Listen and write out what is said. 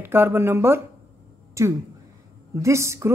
Carbon number 2. This group.